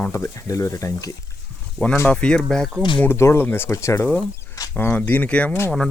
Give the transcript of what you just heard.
ఉంటుంది డెలివరీ టైంకి. 1.5 year back 3 దూడలను తీసుకొచ్చాడు. దీనికేమో 1.